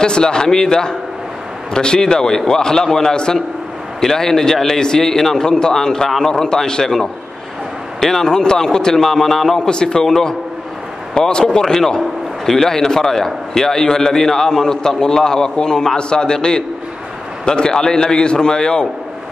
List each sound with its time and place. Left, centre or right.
0.0 s a man's voice: centre
9.7 s a man's voice: centre